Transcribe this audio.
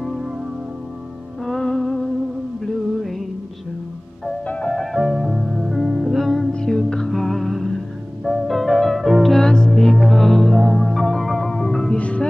Oh, blue angel, don't you cry just because he said.